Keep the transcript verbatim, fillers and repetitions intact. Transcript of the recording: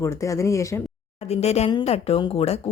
കൊടുത്ത് അതിനുശേഷം അതിന്റെ രണ്ടറ്റവും കൂടെ.